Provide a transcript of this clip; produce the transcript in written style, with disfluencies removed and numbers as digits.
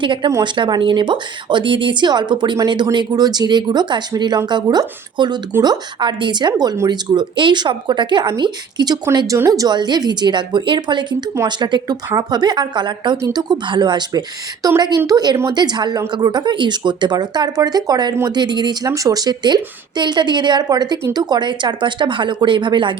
ঠিক একটা মশলা বানিয়ে নেব। ও দিয়ে দিয়েছি অল্প পরিমাণে ধনে গুঁড়ো, জিরে গুঁড়ো, কাশ্মীরি লঙ্কা গুঁড়ো, হলুদ গুঁড়ো আর দিয়েছিলাম গোলমরিচ গুঁড়ো। এই সবকটাকে আমি কিছুক্ষণের জন্য জল দিয়ে ভিজিয়ে রাখবো। এর ফলে কিন্তু মশলাটা একটু ফাঁপ হবে আর কালারটাও কিন্তু খুব ভালো আসবে। তোমরা কিন্তু এর মধ্যে ঝাল লঙ্কা গুঁড়োটাকে ইউজ করতে পারো। তারপরেতে কড়াইয়ের মধ্যে দিয়ে দিয়েছিলাম সর্ষের তেল। তেলটা দিয়ে দেওয়ার পরেতে কিন্তু কড়াইয়ের চারপাশটা ভালো করে এভাবে লাগিয়ে।